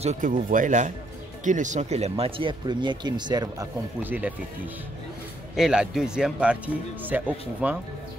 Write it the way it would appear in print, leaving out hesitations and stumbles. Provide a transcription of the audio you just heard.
Que vous voyez là, qui ne sont que les matières premières qui nous servent à composer les fétiches. Et la deuxième partie, c'est au couvent.